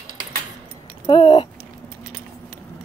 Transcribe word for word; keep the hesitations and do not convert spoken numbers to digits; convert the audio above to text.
Ugh.